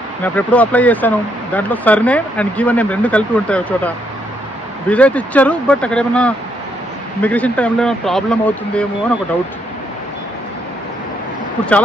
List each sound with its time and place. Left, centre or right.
0.2 s speech: centre